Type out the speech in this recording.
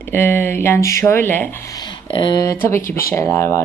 Yani şöyle, tabii ki bir şeyler var.